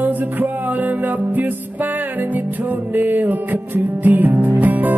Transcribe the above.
Are crawling up your spine and your toenail cut too deep.